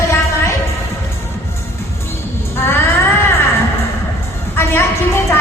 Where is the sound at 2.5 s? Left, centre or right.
Left.